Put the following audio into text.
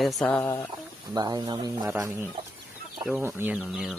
Sa bahay namin maraming yung yan o, meron.